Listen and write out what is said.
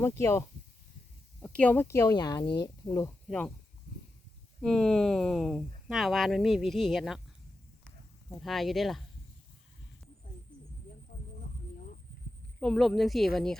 มาเกี่ยว เอาเกี่ยวมาเกี่ยวหญ้านี้ดูพี่น้อง หน้าวานมันมีวิธีเฮ็ดเนาะ เขาทายอยู่ได้ล่ะ ลมๆจังซี่วันนี้